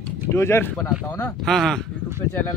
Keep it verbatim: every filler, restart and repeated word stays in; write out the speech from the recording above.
Dozer बनाता हूँ ना। हाँ हाँ, यूट्यूब पे चैनल।